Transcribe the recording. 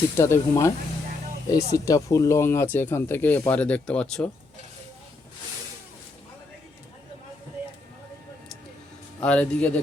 সিটটাতে ঘুমায়। এই সিটটা ফুল লং আছে, এখান থেকে এপারে দেখতে পাচ্ছ। আর এদিকে।